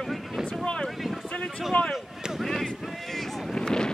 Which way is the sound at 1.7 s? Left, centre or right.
Left.